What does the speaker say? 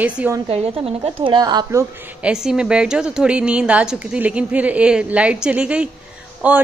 AC on कर लिया था। मैंने कहा थोड़ा आप लोग एसी में बैठ जाओ, तो थोड़ी नींद आ चुकी थी, लेकिन फिर लाइट चली गई और।